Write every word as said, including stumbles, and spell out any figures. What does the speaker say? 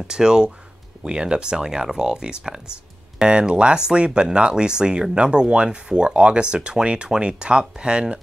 Until we end up selling out of all of these pens. And lastly, but not leastly, your number one for August of twenty twenty top pen.